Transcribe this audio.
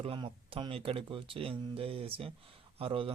మొత్తం ఇక్కడికి వచ్చి ఎంజాయ్ చేసి ఆ రోజు.